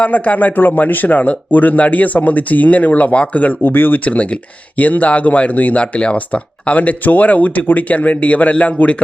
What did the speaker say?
സാധാരണക്കാരനായിട്ടുള്ള മനുഷ്യനാണ് ഒരു നടിയെ സംബന്ധിച്ച് ഇങ്ങനെയുള്ള വാക്കുകൾ ഉപയോഗിച്ചിരുന്നെങ്കിൽ എന്താകുമായിരുന്നു ഈ നാട്ടിലെ അവസ്ഥ? അവൻ്റെ ചോര ഊറ്റി കുടിക്കാൻ വേണ്ടി ഇവരെല്ലാം കൂടി.